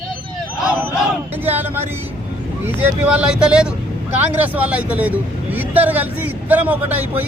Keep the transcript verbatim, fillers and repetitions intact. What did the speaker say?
ఏం చేయాలి మరి? బీజేపీ వాళ్ళు అయితే లేదు, కాంగ్రెస్ వాళ్ళు అయితే లేదు, ఇద్దరు కలిసి ఇద్దరం ఒకటి అయిపోయి.